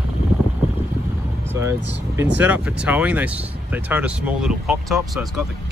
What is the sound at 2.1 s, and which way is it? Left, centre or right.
Speech, centre.